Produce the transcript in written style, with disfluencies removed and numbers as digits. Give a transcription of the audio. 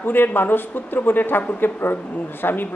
ঠাকুরের মানসপুত্র বলে ঠাকুরকে স্বামী।